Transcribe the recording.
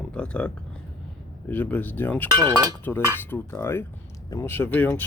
Tak? I żeby zdjąć koło, które jest tutaj, ja muszę wyjąć.